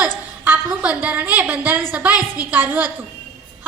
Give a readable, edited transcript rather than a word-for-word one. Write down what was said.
આપણું બંધારણ એ બંધારણ સભાએ સ્વીકાર્યું હતું.